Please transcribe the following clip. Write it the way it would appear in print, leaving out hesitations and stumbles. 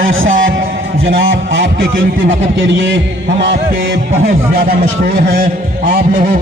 साहब जनाब, आपके कीमती वक्त के लिए हम आपके बहुत ज़्यादा मशकूर हैं। आप लोगों।